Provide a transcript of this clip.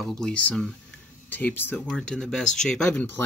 Probably some tapes that weren't in the best shape. I've been playing.